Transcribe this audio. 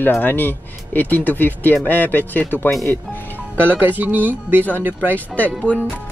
Lah ni 18 to 50 mm, aperture 2.8. Kalau kat sini, based on the price tag pun.